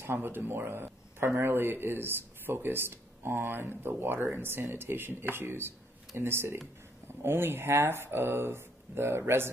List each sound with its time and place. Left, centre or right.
0.0 s a man's voice: right